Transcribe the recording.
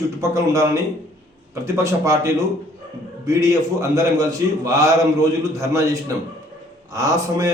చుట్టుపక్కల ఉండాలని ప్రతిపక్ష పార్టీలు బీడీఎఫ్ అందరం కలిసి వారం రోజులు ధర్నా చేసినాం. ఆ సమయం.